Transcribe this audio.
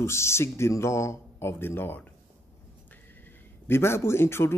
Seek the law of the Lord. The Bible introduces